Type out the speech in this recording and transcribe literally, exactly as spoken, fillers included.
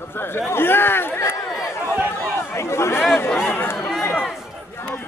Jest!